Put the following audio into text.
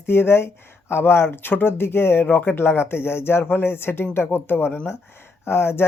দিয়ে দেয়, আবার ছোটোর দিকে রকেট লাগাতে যায়, যার ফলে সেটিংটা করতে পারে না। যাই।